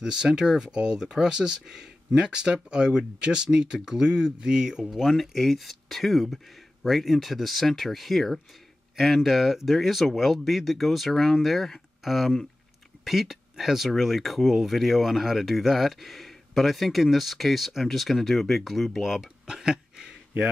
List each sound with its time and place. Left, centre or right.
0.0 s speech: centre
5.1 s speech: centre